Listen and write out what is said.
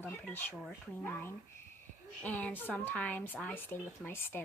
I'm pretty sure, 29. And sometimes I stay with my step.